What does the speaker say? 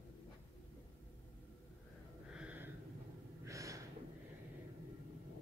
(no speech)